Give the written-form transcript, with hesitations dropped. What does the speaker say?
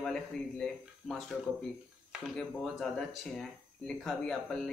वाले ख़रीद ले मास्टर कॉपी, क्योंकि बहुत ज़्यादा अच्छे हैं। लिखा भी एप्पल।